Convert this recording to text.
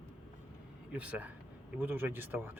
І все. І буду вже діставати.